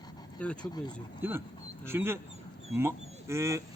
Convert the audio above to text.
Evet, çok benziyor. Değil mi? Şimdi.